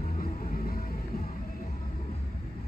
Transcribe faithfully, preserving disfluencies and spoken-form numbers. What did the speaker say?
(no speech)